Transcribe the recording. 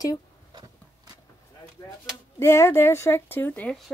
2. There's Shrek 2. There's Shrek.